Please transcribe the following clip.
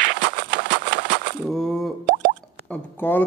तो अब कॉल।